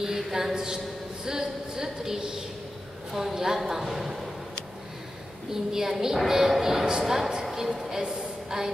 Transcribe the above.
Ganz südlich von Japan. In der Mitte der Stadt gibt es